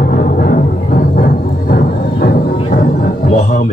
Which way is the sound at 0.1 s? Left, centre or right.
Left.